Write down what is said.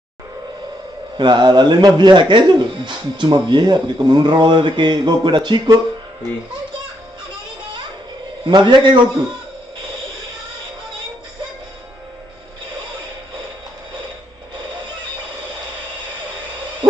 La Arale es más vieja que ellos. Mucho más vieja, porque como un robot desde que Goku era chico. Sí. Más vieja que Goku.